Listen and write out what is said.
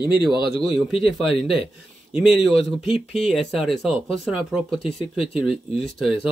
이메일이 와가지고 이건 PDF 파일인데 이메일이 와가지고 PPSR에서 Personal Property Security Register에서.